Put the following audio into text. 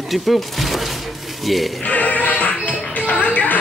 Boop. Yeah.